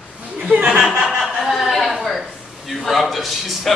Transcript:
It's getting worse. You've robbed us. She's